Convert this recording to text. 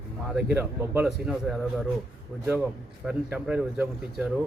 మా దగ్గర బొబ్బల శ్రీనివాస యాదవ్ గారు ఉద్యోగం టెంపరీ ఉద్యోగం ఇప్పించారు.